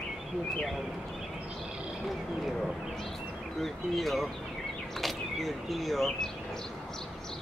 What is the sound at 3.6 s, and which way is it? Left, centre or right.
Speech, centre.